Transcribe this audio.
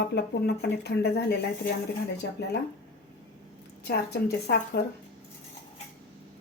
आपला पूर्णपणे थंड झालेला आहे, तर यामध्ये घालायचे आपल्याला 4 चमचे साखर.